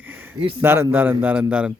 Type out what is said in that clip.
দাঁড়ান দাঁড়ান দাঁড়ান দাঁড়ান।